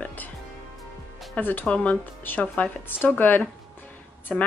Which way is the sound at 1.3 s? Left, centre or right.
Left.